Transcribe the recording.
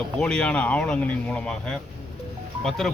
போலியான ஆவணங்களின் மூலமாக பத்திர.